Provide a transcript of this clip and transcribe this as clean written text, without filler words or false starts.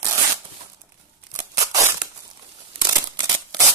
(no speech)